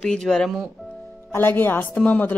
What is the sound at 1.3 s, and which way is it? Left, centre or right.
Speech, left.